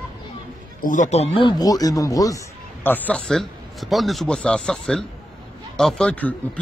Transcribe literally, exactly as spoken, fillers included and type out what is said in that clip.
On vous attend nombreux et nombreuses à Sarcelles. C'est pas Aulnay-sous-Bois, c'est à Sarcelles, afin que on puisse.